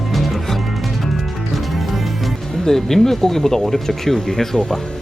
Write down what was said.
근데 민물고기보다 어렵죠, 키우기, 해수어가.